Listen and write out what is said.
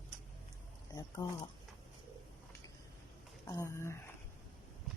แล้วก็